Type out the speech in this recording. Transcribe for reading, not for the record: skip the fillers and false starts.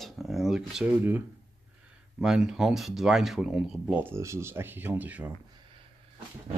En als ik het zo doe, mijn hand verdwijnt gewoon onder het blad. Dus dat is echt gigantisch gewoon.